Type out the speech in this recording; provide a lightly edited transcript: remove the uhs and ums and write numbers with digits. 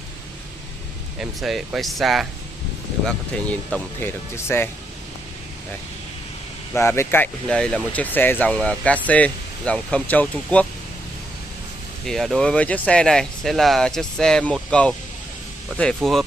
Em sẽ quay xa để bác có thể nhìn tổng thể được chiếc xe. Đây. Và bên cạnh đây là một chiếc xe dòng KC, dòng Khâm Châu Trung Quốc. Thì đối với chiếc xe này sẽ là chiếc xe một cầu, có thể phù hợp.